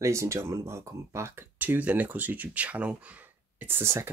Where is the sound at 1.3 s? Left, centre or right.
Right.